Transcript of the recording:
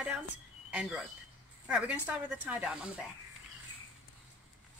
Downs and rope. All right, we're going to start with the tie down on the back.